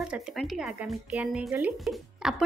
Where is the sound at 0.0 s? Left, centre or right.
Centre.